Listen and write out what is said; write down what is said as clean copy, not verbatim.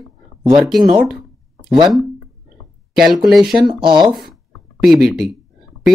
Working note 1, calculation of PBT.